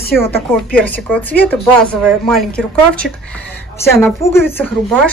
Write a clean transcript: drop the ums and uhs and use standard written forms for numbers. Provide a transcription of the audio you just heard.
Все вот такого персикового цвета, базовый маленький рукавчик. Вся на пуговицах, рубашка.